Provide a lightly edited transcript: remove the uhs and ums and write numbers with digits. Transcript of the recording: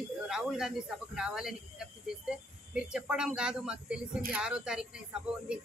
రాహుల్ గాంధీ సభకు రావాలని విజ్ఞప్తి చేస్తే మీరు చెప్పడం కాదు, మాకు తెలిసింది 6వ తారీఖున ఈ సభ ఉంది.